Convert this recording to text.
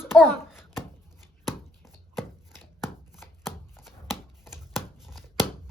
10.